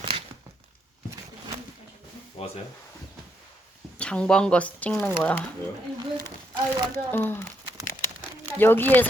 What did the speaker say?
뭐 하세요? 장보한 거 찍는 거야. 왜요? 아, 완전. 여기에.